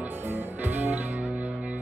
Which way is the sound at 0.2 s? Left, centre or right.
Right.